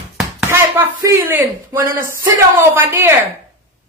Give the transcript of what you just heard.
type of feeling when you sit down over there.